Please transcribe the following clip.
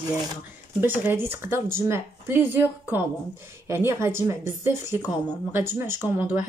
ديالها باش غادي تقدر تجمع plusieurs commandes، يعني غتجمع بزاف les commandes، ما غتجمعش commande واحد.